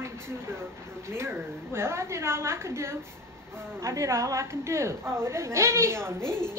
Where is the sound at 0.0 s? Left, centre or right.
Right.